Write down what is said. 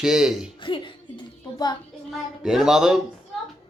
Baba. Benim adım.